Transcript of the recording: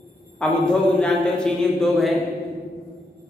अब उद्योग तुम जानते हो, चीनी उद्योग है।